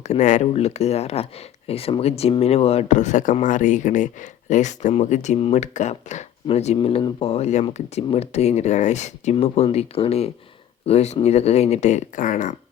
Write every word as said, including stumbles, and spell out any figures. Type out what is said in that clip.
നമുക്ക് നേരെ ഉള്ളിലേക്ക് കയറാം ഗൈസ്. നമുക്ക് ജിമ്മിന് പോകാം. ഡ്രസ്സൊക്കെ മാറിയിരിക്കണ് ഗൈസ്. നമുക്ക് ജിം എടുക്കാം. നമ്മൾ ജിമ്മിലൊന്നും പോവില്ല. നമുക്ക് ജിം എടുത്ത് കഴിഞ്ഞിട്ട് കാണാം ഗൈസ്. Gym പൊന്തിക്കാണ് guys. ഇനി ഇതൊക്കെ കഴിഞ്ഞിട്ട് കാണാം.